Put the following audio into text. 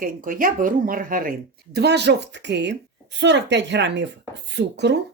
Я беру маргарин, 2 жовтки, 45 грамів цукру.